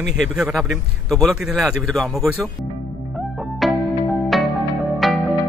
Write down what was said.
আমি সেই বিষয়ে কথা পাতিম। তো ব'লক তেতিয়াহ'লে আজি ভিডিঅ'টো আৰম্ভ কৰিছোঁ।